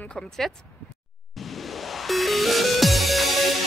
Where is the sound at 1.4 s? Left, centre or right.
Centre.